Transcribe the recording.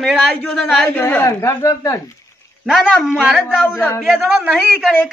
મેળ આવી ગયો છે ને, આવી ગયો છે. ના ના, મારે જ જવું છે. બે જણો નહીં કરે.